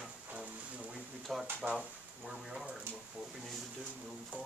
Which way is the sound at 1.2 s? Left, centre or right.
Centre.